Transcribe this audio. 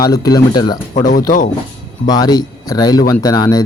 4 కిలోమీటర్ల పొడవుతో భారీ రైలు వంతెన అనేది.